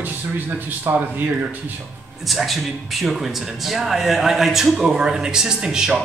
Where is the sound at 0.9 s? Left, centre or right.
Right.